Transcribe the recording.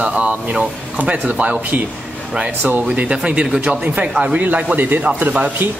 You know, compared to the Vaio P, right? So they definitely did a good job. In fact, I really like what they did after the Vaio P.